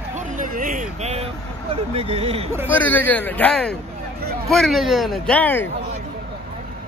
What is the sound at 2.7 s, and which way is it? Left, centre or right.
Speech, centre.